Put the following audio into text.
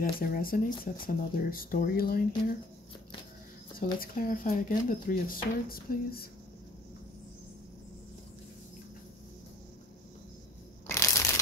As it resonates, that's another storyline here. So let's clarify again the Three of Swords, please.